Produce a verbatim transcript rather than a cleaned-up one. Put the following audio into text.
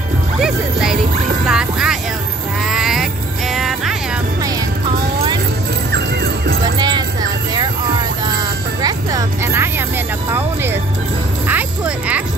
This is Lady T Slots. I am back and I am playing Corn Bonanza. There are the progressive and I am in the bonus. I put actually.